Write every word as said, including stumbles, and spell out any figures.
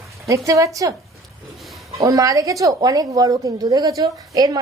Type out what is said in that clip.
দেখতে পাচ্ছ ওর মা দেখেছো অনেক বড় কিন্তু, দেখেছো এর মা।